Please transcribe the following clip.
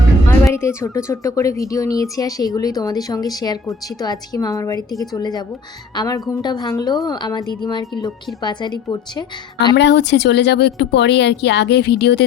আমার বাড়িতে ছোট্ট ছোট্ট করে ভিডিও নিয়েছি আর সেইগুলোই তোমাদের সঙ্গে শেয়ার করছি। তো আজকে মামার বাড়ি থেকে চলে যাব। আমার ঘুমটা ভাঙলো, আমার দিদিমা আর কি লক্ষ্মীর পাঁচালি পড়ছে। আমরা হচ্ছে চলে যাব একটু পরেই আর কি। আগে ভিডিওতে।